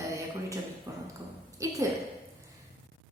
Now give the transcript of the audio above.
Jako liczebnik porządkowy. I tyle.